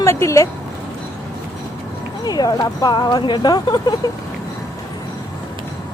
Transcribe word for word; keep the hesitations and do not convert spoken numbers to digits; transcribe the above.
പറ്റില്ലേ? അയ്യോടാ പാവം കേട്ടോ.